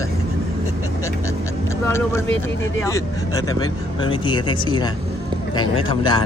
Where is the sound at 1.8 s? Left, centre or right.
Centre.